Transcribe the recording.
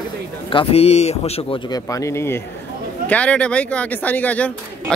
काफ़ी खुश्क हो चुके हैं, पानी नहीं है। क्या रेट है भाई पाकिस्तानी गाजर?